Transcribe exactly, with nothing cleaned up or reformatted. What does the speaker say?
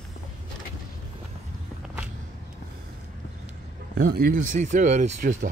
Yeah, you can see through it. It's just a